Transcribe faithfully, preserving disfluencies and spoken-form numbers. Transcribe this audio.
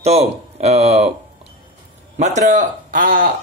તો માત્ર આ.